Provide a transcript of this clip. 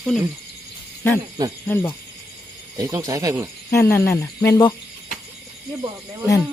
พูดนั่น นั่น นั่น นั่นบอก แต่ต้องสายไฟมึงน่ะ นั่นนั่นนั่นน่ะแม่นบ่ อย่าบอกเลยว่า นั่น